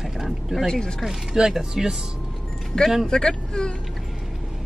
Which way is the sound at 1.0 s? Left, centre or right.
Centre.